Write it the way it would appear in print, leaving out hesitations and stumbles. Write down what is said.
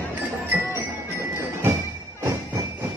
(no speech)